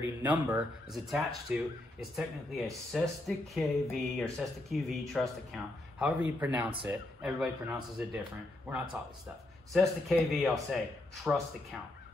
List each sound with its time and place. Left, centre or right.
0.0 s speech: centre
6.5 s speech: centre
9.7 s speech: centre